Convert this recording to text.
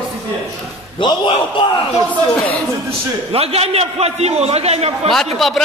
Головой упал! Ногами обхвати его, ногами обхвати. Матка.